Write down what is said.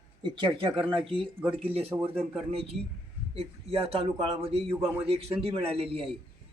एक चर्चा करण्याची, गडकिल्ले संवर्धन करण्याची एक या चालू काळामध्ये, युगामध्ये एक संधी मिळालेली आहे.